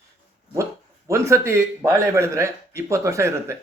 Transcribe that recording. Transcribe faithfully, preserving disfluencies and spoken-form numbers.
ಒಂದು ಸತಿ ಬಾಳೆ ಬೆಳೆದ್ರೆ ಇಪ್ಪತ್ತು ವರ್ಷ ಇರುತ್ತೆ.